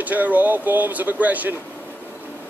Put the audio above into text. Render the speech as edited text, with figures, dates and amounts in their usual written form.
Deter all forms of aggression.